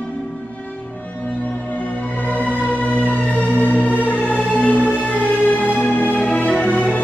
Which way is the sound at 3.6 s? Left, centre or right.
Left.